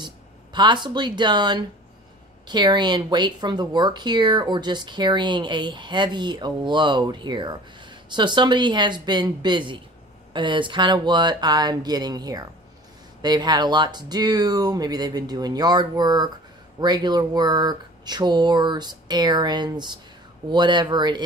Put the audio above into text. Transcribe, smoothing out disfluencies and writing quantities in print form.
Possibly done carrying weight from the work here, or just carrying a heavy load here. So somebody has been busy is kind of what I'm getting here. They've had a lot to do. Maybe they've been doing yard work, regular work, chores, errands, whatever it